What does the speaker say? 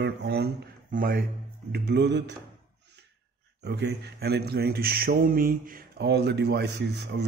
On my Bluetooth. Okay, and it's going to show me all the devices.